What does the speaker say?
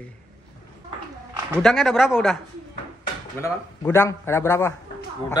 Gudangnya ada berapa udah? Gimana, Bang? Gudang ada berapa? Gudang.